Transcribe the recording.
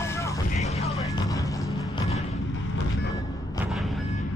Incoming!